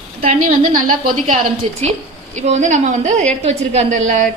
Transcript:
தண்ணி வந்து நல்லா கொதிக்க ஆரம்பிச்சிருச்சு. இப்போ வந்து நம்ம வந்து எடுத்து வச்சிருக்க அந்த